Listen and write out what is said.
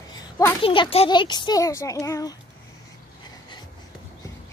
Walking up the big stairs right now.